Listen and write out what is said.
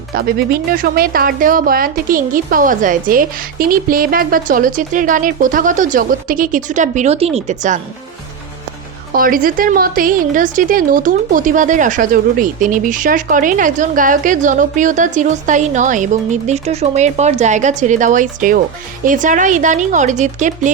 তবে বিভিন্ন সময়ে তার দেওয়া বয়ান থেকে ইঙ্গিত পাওয়া যায় যে তিনি প্লেব্যাক বা চলচ্চিত্রের গানের প্রথাগত জগৎ থেকে কিছুটা বিরতি নিতে চান। অরিজিতের মতে ইন্ডাস্ট্রিতে নতুন প্রতিবাদের আসা জরুরি। তিনি বিশ্বাস করেন একজন গায়কের জনপ্রিয়তা চিরস্থায়ী নয় এবং নির্দিষ্ট সময়ের পর জায়গা ছেড়ে দেওয়াই শ্রেয়। এছাড়া ইদানিং অরিজিৎকে প্লে